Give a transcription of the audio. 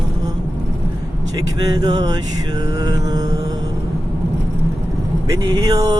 Çekme kaşını. Beni.